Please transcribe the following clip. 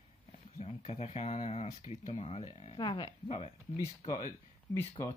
Cos'è un katakana scritto male. Vabbè. Vabbè, biscotti.